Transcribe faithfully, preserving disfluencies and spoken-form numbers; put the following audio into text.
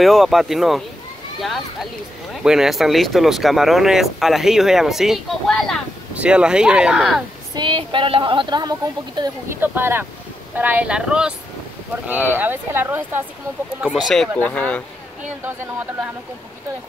Yo, Pati, no. Sí, ya está listo, ¿eh? Bueno, ya están listos los camarones al ajillo se llaman, ¿sí? ¡Rico, huela! Sí, al ajillo se llaman. Sí, pero nosotros dejamos con un poquito de juguito para, para el arroz, porque ah. a veces el arroz está así como un poco más seco, como seco, ¿verdad? Ajá. Y entonces nosotros lo dejamos con un poquito de